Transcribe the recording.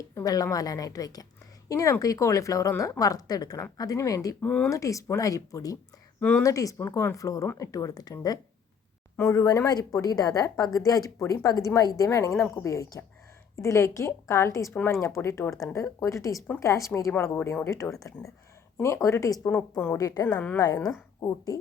വെള്ളം വാലാനായിട്ട് വയ്ക്കാം. ഇനി നമുക്ക് ഈ കോളിഫ്ലവർ ഒന്ന് വറുത്തെടുക്കണം. അതിന് വേണ്ടി 3 ടീസ്പൂൺ അരിപ്പൊടി, 3 ടീസ്പൂൺ കോൺഫ്ലോറും ഇട്ട് കൊടുത്തിട്ടുണ്ട്. മുഴുവനും അരിപ്പൊടി ഇടാതെ പകുതി അരിപ്പൊടി പകുതി മൈദയും വേണമെങ്കിൽ നമുക്ക് ഉപയോഗിക്കാം. ഇതിലേക്ക് 1/4 ടീസ്പൂൺ മഞ്ഞൾപ്പൊടി ഇട്ട് കൊടുത്തിട്ടുണ്ട്. 1 ടീസ്പൂൺ കാശ്മീരി മുളക് പൊടിയും കൂടി ഇട്ട് കൊടുത്തിട്ടുണ്ട്. ഇനി 1 ടീസ്പൂൺ ഉപ്പും കൂടി ഇട്ട് നന്നായി ഒന്ന് കൂട്ടി.